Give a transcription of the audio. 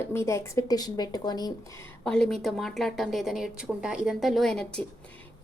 మీద ఎక్స్పెక్టేషన్ పెట్టుకొని వాళ్ళు మీతో మాట్లాడటం లేదని ఏడ్చుకుంటా, ఇదంతా లో ఎనర్జీ.